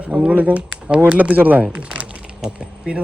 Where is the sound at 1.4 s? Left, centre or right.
Right.